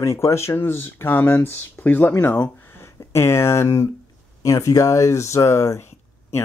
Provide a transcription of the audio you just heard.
Any questions, comments, please let me know. And if you guys,